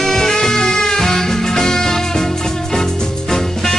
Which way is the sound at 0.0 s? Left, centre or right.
Centre.